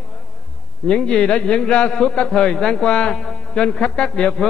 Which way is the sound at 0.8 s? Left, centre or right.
Centre.